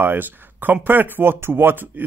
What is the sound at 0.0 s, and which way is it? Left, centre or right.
Speech, right.